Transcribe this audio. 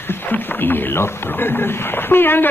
Y el otro, mirando.